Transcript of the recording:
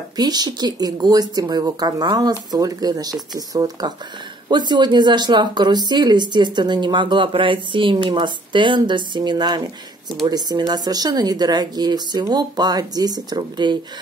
Подписчики и гости моего канала с Ольгой на шестисотках. Вот сегодня зашла в карусель, естественно, не могла пройти мимо стенда с семенами. Тем более семена совершенно недорогие, всего по 10 рублей.